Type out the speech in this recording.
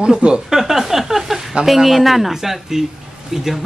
Ngono kok. Pinginan, no. Bisa dipinjam.